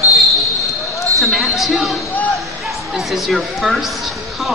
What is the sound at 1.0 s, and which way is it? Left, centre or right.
Basketball bounce, right.